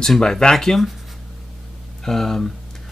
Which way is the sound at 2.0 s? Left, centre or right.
Centre.